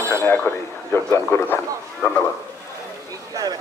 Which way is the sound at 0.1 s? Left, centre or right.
Left.